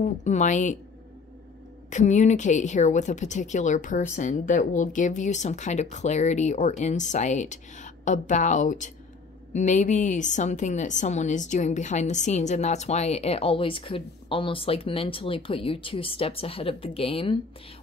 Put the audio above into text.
Might communicate here with a particular person that will give you some kind of clarity or insight about maybe something that someone is doing behind the scenes. And that's why it always could almost like mentally put you two steps ahead of the game.